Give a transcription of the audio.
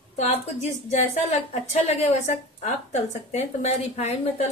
तो आपको जिस जैसा अच्छा लगे वैसा आप तल सकते हैं। तो मैं रिफाइंड में तल।